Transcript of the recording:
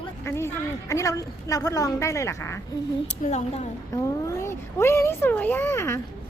อันนี้เราทดลองได้เลยเหรอคะ อือฮึมันลองได้ โอ้ยอุ้ยอันนี้สวยอ่ะ